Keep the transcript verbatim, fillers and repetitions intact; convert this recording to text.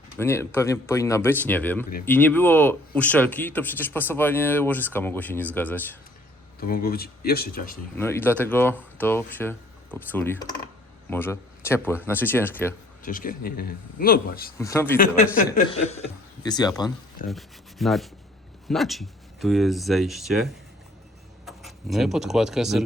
No nie, pewnie powinna być, nie wiem. Nie. I nie było uszczelki, to przecież pasowanie łożyska mogło się nie zgadzać. To mogło być jeszcze ciaśniej. No i dlatego to się popsuli. Może. Ciepłe, znaczy ciężkie. Ciężkie? Nie, nie, nie. No patrz. No widzę właśnie. Jest Japan. Tak. Na... Nachi. Tu jest zejście. No i podkładka jest.